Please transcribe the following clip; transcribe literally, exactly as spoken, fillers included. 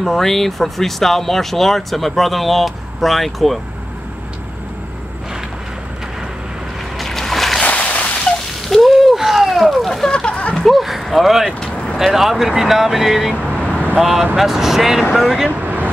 Marine from Freestyle Martial Arts, and my brother-in-law, Brian Coyle. All right, and I'm gonna be nominating uh, Master Shannon Bogan.